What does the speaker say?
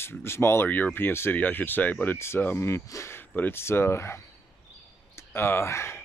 Smaller European city, I should say, but it's